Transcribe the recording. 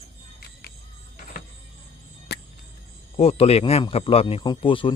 โอ้ ตัวเลขงามครับ รอบนี้ของปู่